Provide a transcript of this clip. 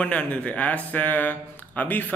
இருந்தது. As a Abhi.